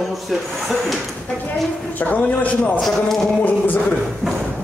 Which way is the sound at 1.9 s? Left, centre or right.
Left.